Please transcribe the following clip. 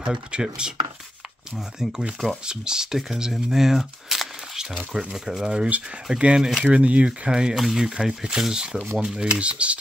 Pokerchips. I think we've got some stickers in there. Just have a quick look at those. Again, if you're in the UK, any UK pickers that want these